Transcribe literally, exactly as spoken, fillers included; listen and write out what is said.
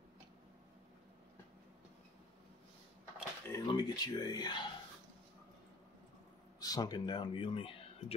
And let me get you a sunken down view. Let me adjust.